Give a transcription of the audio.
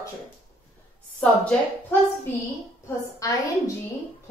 Subject plus be plus ing.